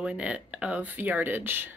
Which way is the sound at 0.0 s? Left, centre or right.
Centre.